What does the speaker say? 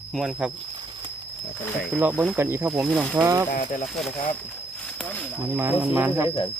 ม่วนครับ ไปเลาะเบิ่งกันอีกครับผมพี่น้องครับ ตาแต่ละคนครับ มันมันมันมันครับ